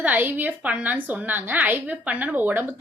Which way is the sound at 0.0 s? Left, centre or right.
Right.